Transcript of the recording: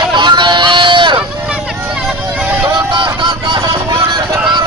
Munir! Tuntaskan kasus Munir.